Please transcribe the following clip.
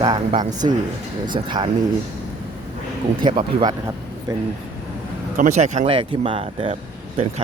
ลางบางซื่อหรือสถานี กรุงเทพอภิวัฒน์นะครับ เป็น ก็ไม่ใช่ครั้งแรกที่มาแต่เป็นครั้ง